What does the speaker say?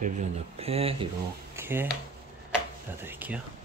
텔레비전 옆에 이렇게 놔드릴게요.